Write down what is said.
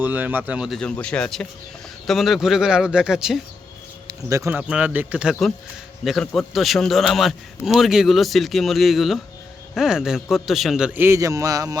মাথার মধ্যে যেমন বসে আছে। তো বন্ধুরা ঘুরে ঘুরে আরও দেখাচ্ছি, দেখুন আপনারা দেখতে থাকুন। দেখুন কত সুন্দর আমার মুরগিগুলো, সিল্কি মুরগিগুলো। হ্যাঁ দেখুন কত সুন্দর। এই যে মা।